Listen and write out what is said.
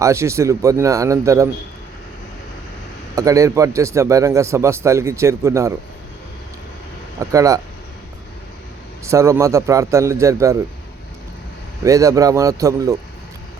ఆశీస్సులు పొందిన అనంతరం అక్కడ ఏర్పాటు చేసిన బహిరంగ సభాస్థలికి చేరుకున్నారు. అక్కడ సర్వమత ప్రార్థనలు జరిపారు. వేద బ్రాహ్మణోత్తములు.